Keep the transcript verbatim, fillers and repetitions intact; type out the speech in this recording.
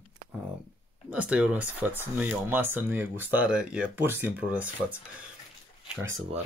Uh, asta e un răsfăț, nu e o masă, nu e gustare, e pur și simplu răsfăț. Hai să vă arăt.